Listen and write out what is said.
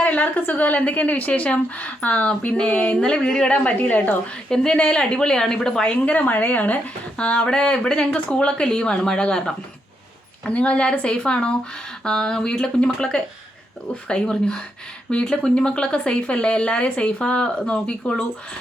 എല്ലാവർക്കും സുഖമല്ല? എന്തൊക്കെയുണ്ട് വിശേഷം? പിന്നെ ഇന്നലെ വീഡിയോ ഇടാൻ പറ്റിയില്ല കേട്ടോ. എന്തിനായാലും അടിപൊളിയാണ്. ഇവിടെ ഭയങ്കര മഴയാണ്. ഇവിടെ ഞങ്ങൾക്ക് സ്കൂളൊക്കെ ലീവാണ് മഴ കാരണം. നിങ്ങളെല്ലാവരും സേഫാണോ? വീട്ടിലെ കുഞ്ഞുമക്കളൊക്കെ, കൈ പറഞ്ഞു, വീട്ടിലെ കുഞ്ഞുമക്കളൊക്കെ സേഫ് അല്ലേ? എല്ലാവരെയും സേഫാ നോക്കിക്കോളൂ.